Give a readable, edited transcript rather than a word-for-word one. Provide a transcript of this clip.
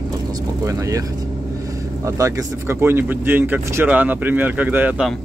Можно спокойно ехать. А так, если в какой-нибудь день, как вчера, например, когда я там